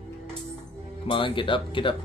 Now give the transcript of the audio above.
Come on, get up, get up.